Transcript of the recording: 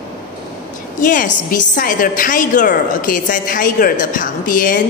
Yes, beside the tiger. OK，在 tiger 的旁边。